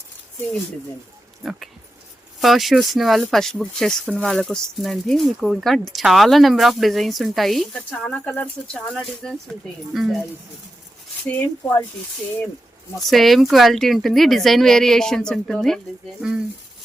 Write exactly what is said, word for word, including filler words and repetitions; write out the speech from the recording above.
Single design. Okay, first చూసిన వాళ్ళు first book చేసుకున్న వాళ్ళకి వస్తుందండి. మీకు ఇంకా చాలా number of designs ఉంటాయి. ఇంకా చాలా కలర్స్, చాలా డిజైన్స్ ఉంటాయి. Saris same quality, same. Same quality ఉంటుంది, డిజైన్ వేరియేషన్స్ ఉంటుంది. డిజైన్. మ్మ్.